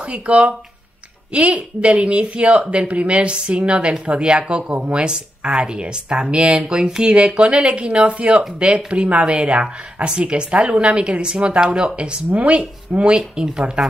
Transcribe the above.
Y del inicio del primer signo del zodiaco, como es Aries. También coincide con el equinoccio de primavera. Así que esta luna, mi queridísimo Tauro, es muy, muy importante.